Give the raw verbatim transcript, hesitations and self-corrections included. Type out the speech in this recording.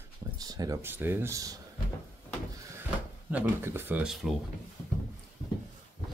Let's head upstairs and have a look at the first floor.